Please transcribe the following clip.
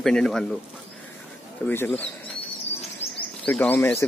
Independent मान लो। तो भी चलो फिर गांव में ऐसे।